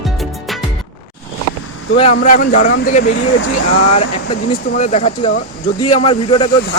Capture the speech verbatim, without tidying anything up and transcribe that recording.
তো ভাই, আমরা এখন ঝাড়গ্রাম থেকে বেরিয়ে গেছি। আর একটা জিনিস তোমাদের দেখাচ্ছি, দেখো, যদি আমার ভিডিওটা কেউ।